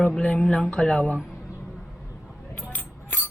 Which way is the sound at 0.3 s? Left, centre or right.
Centre.